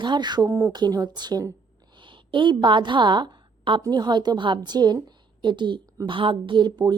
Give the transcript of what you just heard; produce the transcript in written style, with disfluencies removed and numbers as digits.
সম্মুখীন হচ্ছেন। এই বাধা আপনি হয়তো ভাবছেন এটি ভাগ্যের।